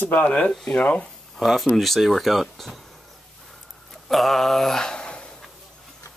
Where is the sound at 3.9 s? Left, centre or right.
Centre.